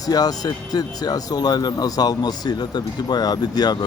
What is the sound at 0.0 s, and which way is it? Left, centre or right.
Speech, left.